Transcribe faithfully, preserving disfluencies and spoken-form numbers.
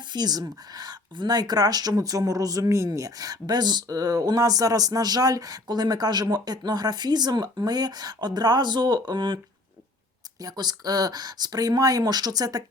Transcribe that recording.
Етнографізм в найкращому цьому розумінні. Без, е, у нас зараз, на жаль, коли ми кажемо етнографізм, ми одразу м, якось е, сприймаємо, що це так.